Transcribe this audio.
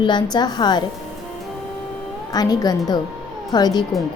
फुलांचा हार आणि गंध, हळदी कुंकू.